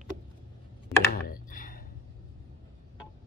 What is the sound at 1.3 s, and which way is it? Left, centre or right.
Clicking, left.